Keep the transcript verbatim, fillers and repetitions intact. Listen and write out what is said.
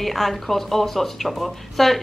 And cause all sorts of trouble. So.